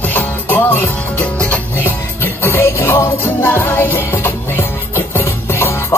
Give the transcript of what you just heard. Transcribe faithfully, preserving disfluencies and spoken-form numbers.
Take you home tonight.